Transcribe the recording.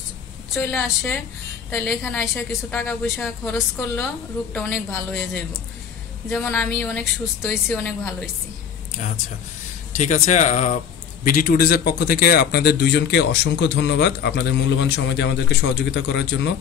চলে আসে তাহলে এখানে আইসা কিছু টাকা পয়সা খরচ করলেও রোগটা অনেক ভালো হয়ে যাবে। যেমন আমি অনেক সুস্থ হয়েছি, অনেক ভালো হয়েছি। আচ্ছা, ঠিক আছে। বিডি টুডেজের পক্ষ থেকে আপনাদের দুইজনকে অসংখ্য ধন্যবাদ আপনাদের মূল্যবান সময় দিয়ে আমাদেরকে সহযোগিতা করার জন্য।